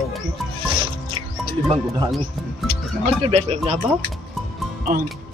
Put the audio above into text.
Limang gudahan. Ano ba sa Davao? Oh.